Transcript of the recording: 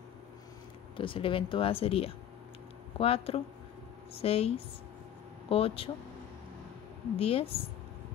Entonces el evento A sería 4, 6, 8, 10.